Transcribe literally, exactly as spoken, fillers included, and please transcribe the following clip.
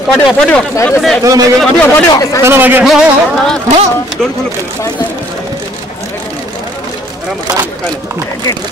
पाठवा पाठवा चला मागे, पाठवा पाठवा, चला मागे. हो हो हो.